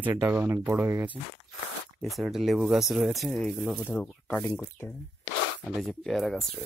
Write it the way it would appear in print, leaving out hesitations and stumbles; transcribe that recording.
গাছের ডাগা অনেক বড় হয়ে গেছে। এই সাইডে লেবু গাছ রয়েছে, এইগুলো কোথাও কাটিং করতে হবে। আর এই যে পেয়ারা গাছ রয়েছে।